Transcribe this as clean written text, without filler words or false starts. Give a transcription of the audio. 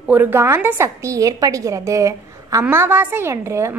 ஒரு காந்த சக்தி ஏற்படுகிறது. அமாவாசை அன்று.